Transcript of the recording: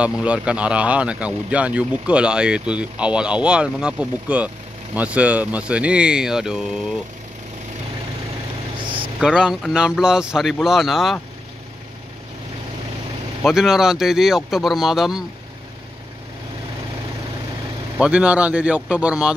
Mengeluarkan arahan akan hujan, you bukalah air tu awal-awal. Mengapa buka masa-masa ni? Aduh. Sekarang 16 hari bulan ah. 16ஆம் தேதி October மாதம், 16ஆம் தேதி October மாதம்.